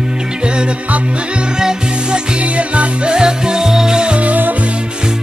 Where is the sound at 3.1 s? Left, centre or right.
Right.